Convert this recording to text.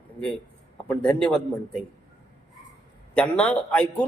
म्हणजे आपण धन्यवाद म्हणता येईल. त्यांना ऐकून.